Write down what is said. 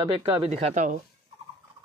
Bag का अभी दिखाता हूँ।